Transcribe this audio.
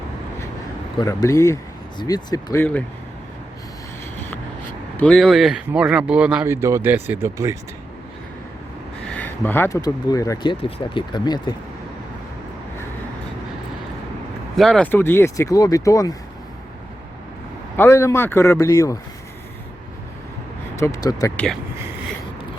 Кораблі звідси плили. Плили, можна було навіть до Одеси доплисти. Багато тут були ракети, всякі комети. Зараз тут є стекло, бетон, але нема кораблів. Тобто таке.